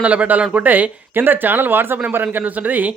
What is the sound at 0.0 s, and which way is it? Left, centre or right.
A man's voice, right.